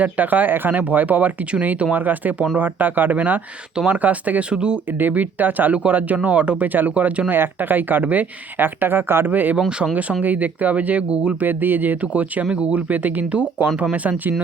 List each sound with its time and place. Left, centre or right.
0.0 s speech: right
4.9 s speech: right
6.2 s speech: right
6.7 s speech: right
7.3 s speech: right
9.2 s speech: right
9.6 s speech: right
9.9 s speech: right
11.4 s speech: right
11.9 s speech: right
12.5 s speech: right